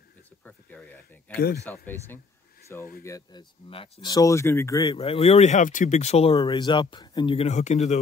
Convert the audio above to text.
It's a perfect area, I think. And Good. We're south facing, so we get as maximum. Solar's going to be great, right? We already have two big solar arrays up, and you're going to hook into those.